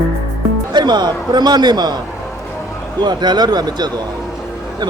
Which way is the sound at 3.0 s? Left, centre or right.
Right.